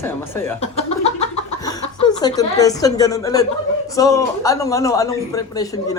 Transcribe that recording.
Masaya, masaya. So, second question, ganun ulit. So, anong preparation ginawa?